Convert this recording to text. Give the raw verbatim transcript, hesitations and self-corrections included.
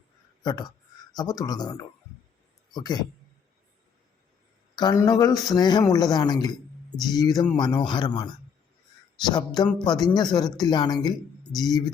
കേട്ടോ. അപ്പോൾ തുടർന്ന് കണ്ടോളൂ. ഓക്കെ. കണ്ണുകൾ സ്നേഹമുള്ളതാണെങ്കിൽ ജീവിതം മനോഹരമാണ്. ശബ്ദം പതിഞ്ഞ സ്വരത്തിലാണെങ്കിൽ ജീവിതം.